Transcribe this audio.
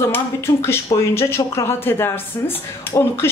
Zaman bütün kış boyunca çok rahat edersiniz. Onu kış